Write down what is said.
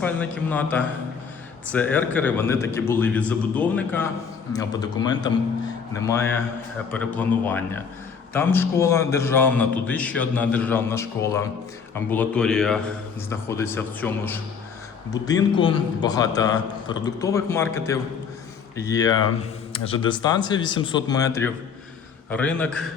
Спальна кімната. Це еркери, вони такі були від забудовника, а по документам немає перепланування. Там школа державна, туди ще одна державна школа. Амбулаторія знаходиться в цьому ж будинку. Багато продуктових маркетів. Є ЖД-станція 800 метрів, ринок.